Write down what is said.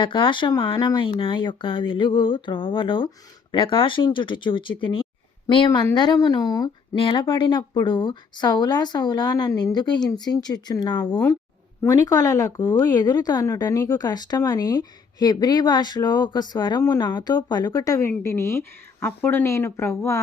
ప్రకాశమానమైన యొక్క వెలుగు త్రోవలో ప్రకాశించుట చూచితిని. మేమందరమును నిలబడినప్పుడు, సౌలా, సౌలా, నన్నెందుకు హింసించుచున్నావు? మునికొలలకు ఎదురు తన్నుట నీకు కష్టమని హెబ్రీ భాషలో ఒక స్వరము నాతో పలుకుట వింటిని. అప్పుడు నేను, ప్రభువా,